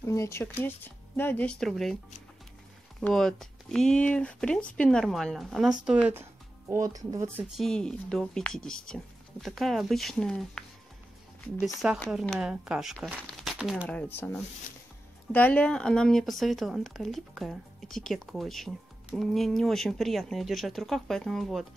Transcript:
У меня чек есть? Да, 10 рублей. Вот. И, в принципе, нормально. Она стоит от 20 до 50. Вот такая обычная бессахарная кашка. Мне нравится она. Далее она мне посоветовала, она такая липкая, этикетка очень. Мне не очень приятно ее держать в руках, поэтому вот.